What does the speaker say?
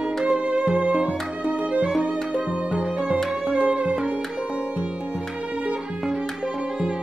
(no speech)